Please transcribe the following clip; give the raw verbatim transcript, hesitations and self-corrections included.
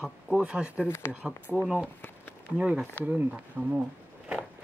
発酵させてるって発酵の匂いがするんだけども。